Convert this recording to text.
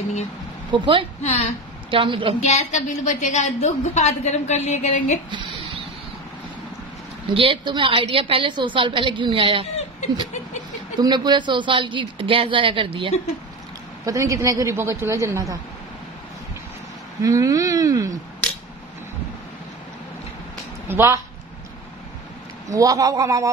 नहीं है। फुफो। हाँ। क्या मतलब? गैस का बिल बचेगा, दो हाथ गर्म कर लिए करेंगे। ये तुम्हें आइडिया पहले 100 साल पहले क्यों नहीं आया? तुमने पूरे 100 साल की गैस जाया कर दिया। पता नहीं कितने गरीबों का चूल्हा जलना था। वाह वाह वाह वाह वाह।